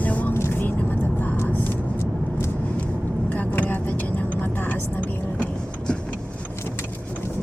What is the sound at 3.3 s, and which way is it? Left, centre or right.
Vehicle, left.